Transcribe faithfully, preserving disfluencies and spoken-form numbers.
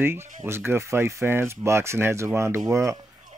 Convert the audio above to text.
What's good, fight fans, boxing heads around the world?